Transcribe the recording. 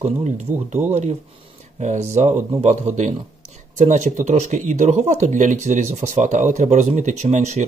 0,2 доларів за 1 Вт-годину. Це начебто трошки і дороговато для літій залізофосфата, але треба розуміти, чим менший